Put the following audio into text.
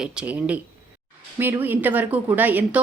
చేయండి. మీరు ఇంతవరకు కూడా ఎంతో